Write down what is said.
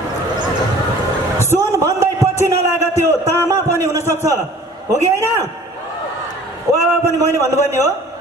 सुन भन्दै पछि नलाग, त्यो तामा पनि हुन सक्छ, हो कि होइन? वा वा पनि मैले भन्नुपर्ने हो।